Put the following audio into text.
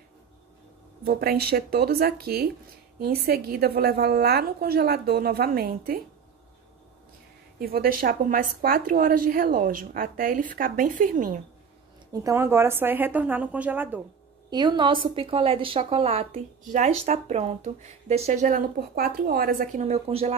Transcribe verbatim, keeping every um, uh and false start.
Vou preencher todos aqui e em seguida vou levar lá no congelador novamente. E vou deixar por mais quatro horas de relógio, até ele ficar bem firminho. Então, agora só é retornar no congelador. E o nosso picolé de chocolate já está pronto. Deixei gelando por quatro horas aqui no meu congelador.